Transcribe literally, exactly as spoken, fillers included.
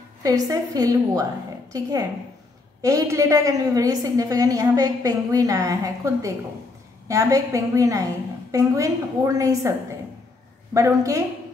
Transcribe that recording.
फिर से फिल हुआ है, ठीक है। Eight letter can be very significant. यहाँ पे एक पेंगुइन आया है, खुद देखो, यहाँ पे एक पेंगुइन आई है। पेंगुइन उड़ नहीं सकते, बट उनके।